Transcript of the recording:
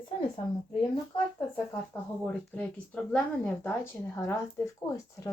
Це не сама приємна карта. Ця карта говорить про якісь проблеми, невдачі, негаразди, в когось це.